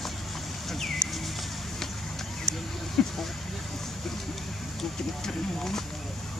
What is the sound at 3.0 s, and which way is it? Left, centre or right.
Speech, left.